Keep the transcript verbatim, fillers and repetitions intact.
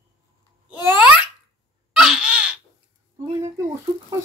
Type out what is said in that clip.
তুমি নাকি ওষুধ খাওয়া।